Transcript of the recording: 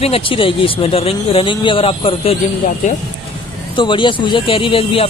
अच्छी रहेगी इसमें। रनिंग भी अगर आप करते हो, जिम जाते हो तो बढ़िया शूज़ है। कैरी बैग भी।